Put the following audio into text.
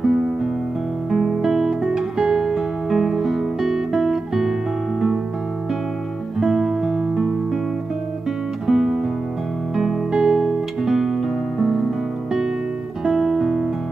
(no speech)